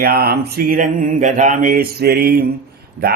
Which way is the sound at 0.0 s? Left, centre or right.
Right.